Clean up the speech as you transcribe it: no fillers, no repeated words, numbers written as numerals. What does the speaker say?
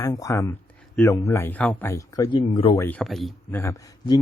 างความหลงไหลเข้าไป ก็ยิ่งรวยเข้าไปอีกนะครับยิ่ง